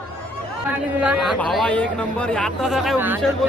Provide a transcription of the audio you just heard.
भावा एक नंबर. आता काय विषय.